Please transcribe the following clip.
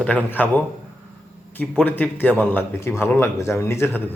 এখন খাবো, কি পরিতৃপ্তি আমার লাগবে, কি ভালো লাগবে যে আমি নিজের হাতে।